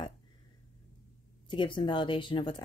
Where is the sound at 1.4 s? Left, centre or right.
Left.